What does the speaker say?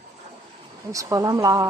Îl spălăm la